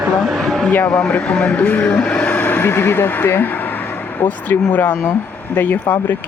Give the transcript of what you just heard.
Я вам рекомендую відвідати острів Мурано, де є фабрики.